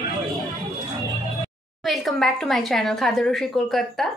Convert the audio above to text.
Welcome back to my channel Khadyaroshik Kolkata.